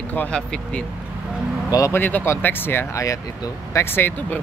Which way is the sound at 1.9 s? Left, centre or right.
Left.